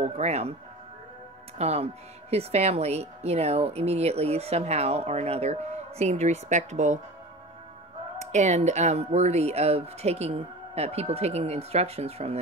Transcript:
Graham. His family, you know, immediately somehow or another seemed respectable and worthy of taking people taking instructions from.